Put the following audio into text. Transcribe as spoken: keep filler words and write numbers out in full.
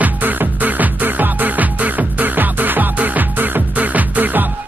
Bebop, bebop, bebop, bebop, bebop.